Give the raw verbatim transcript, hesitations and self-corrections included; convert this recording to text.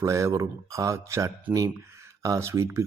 ഫ്ലേവറും ആ ചട്നിയും ആ സ്വീറ്റ്.